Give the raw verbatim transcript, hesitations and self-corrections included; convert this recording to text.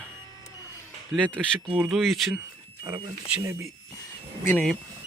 Led ışık vurduğu için arabanın içine bir bineyim.